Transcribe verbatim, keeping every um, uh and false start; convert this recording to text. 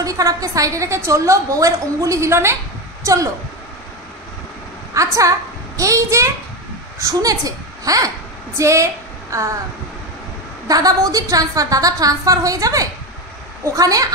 শরীর খারাপকে সাইডে রেখে চললো, বউয়ের অঙ্গুলি হিলনে চললো। আচ্ছা, এই যে শুনেছে, হ্যাঁ, যে দাদা বৌদির ট্রান্সফার, দাদা ট্রান্সফার হয়ে যাবে ওখানে।